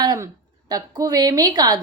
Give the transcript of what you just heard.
తక్కువేమీ కాదు.